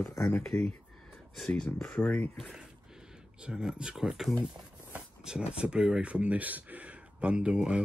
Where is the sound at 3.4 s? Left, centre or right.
Centre.